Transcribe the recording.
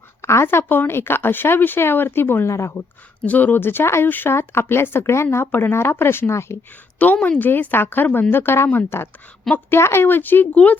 आज आपण एका अशा विषयावरती बोलणार आहोत जो रोजच्या आयुष्यात आपल्या सगळ्यांना पडणारा प्रश्न आहे. तो म्हणजे साखर बंद करा म्हणतात, मग त्याऐवजी गूळ.